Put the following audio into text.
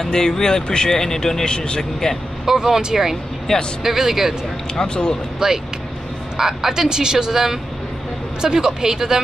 And they really appreciate any donations they can get. Or volunteering. Yes. They're really good. Absolutely. Like, I've done 2 shows with them. Some people got paid with them.